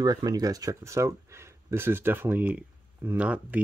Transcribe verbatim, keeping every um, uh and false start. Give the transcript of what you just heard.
Recommend you guys check this out. This is definitely not the